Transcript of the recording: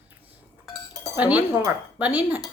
ปลานิ่น ทอด ปลานิ่น